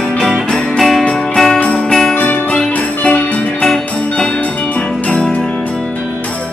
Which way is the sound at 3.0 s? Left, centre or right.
Left.